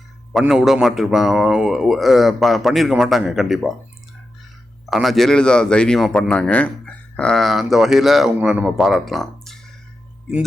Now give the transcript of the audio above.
பண்ண விட மாட்டிருப்பாங்க, பண்ணியிருக்க மாட்டாங்க கண்டிப்பாக. ஆனால் ஜெயலலிதா தைரியமாக பண்ணாங்க. அந்த வகையில் அவங்கள நம்ம பாராட்டலாம். இந்த.